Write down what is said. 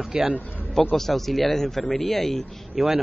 Nos quedan pocos auxiliares de enfermería y bueno.